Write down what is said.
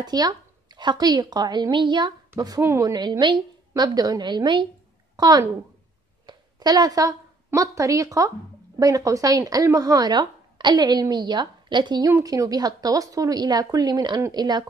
حقيقة علمية، مفهوم علمي، مبدأ علمي، قانون. 3. ما الطريقة بين قوسين المهارة العلمية التي يمكن بها التوصل إلى كل.